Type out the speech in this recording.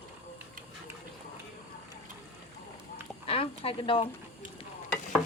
อ้าวใครจะดอง